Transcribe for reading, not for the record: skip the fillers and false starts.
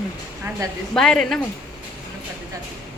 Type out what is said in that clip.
अंधार दिसतो. बाहेर आहे ना मग. नका ते जाते.